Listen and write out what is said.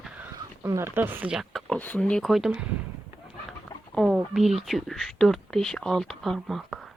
Onları da sıcak olsun diye koydum. O 1, 2, 3, 4, 5, 6 parmak.